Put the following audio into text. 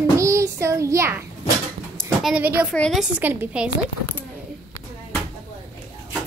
Me, so yeah. And the video for this is going to be Paisley.